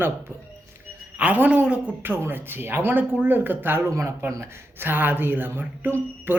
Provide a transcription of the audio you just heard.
அவனோட குற்ற உணர்ச்சி, அவனுக்குள்ளே இருக்க தாழ்வு மனப்பான்மை, சாதியில் மட்டும்.